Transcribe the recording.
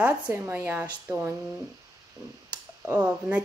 Моя, что в